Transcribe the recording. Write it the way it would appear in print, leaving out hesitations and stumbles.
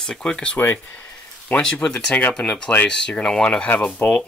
The quickest way, once you put the tank up into place, you're going to want to have a bolt.